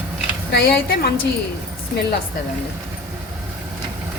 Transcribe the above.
Fry అయితే మంచి smell వస్తుందండి.